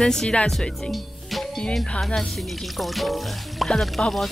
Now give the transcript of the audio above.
身携带水晶，明明爬山行李已经够重了，他的包包。